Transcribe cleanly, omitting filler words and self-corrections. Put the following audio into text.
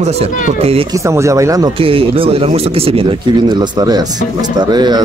Vamos a hacer? Porque de aquí estamos ya bailando, que luego del almuerzo, ¿qué se viene? De aquí vienen las tareas.